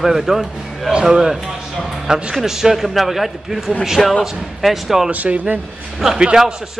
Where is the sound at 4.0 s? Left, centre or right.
Centre.